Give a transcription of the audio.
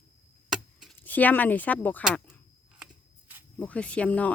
เสียมอันนี้ซับบ่คัก บ่คือเสียมน้อย